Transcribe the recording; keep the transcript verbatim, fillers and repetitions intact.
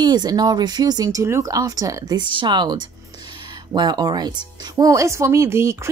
Is now refusing to look after this child. Well, all right. Well, as for me, the